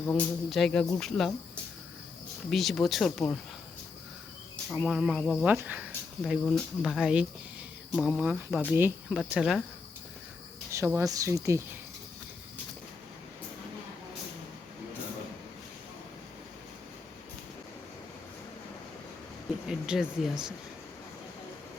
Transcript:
এবং জায়গা ঘুরলাম 20 বছর পর। আমার মা বাবার ভাই বোন, ভাই, মামা, ভাবি, বাচ্চারা সবার স্মৃতি। অ্যাড্রেস দিয়ে আছে।